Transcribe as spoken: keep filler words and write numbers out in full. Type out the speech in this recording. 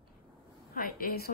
はい、えー、そ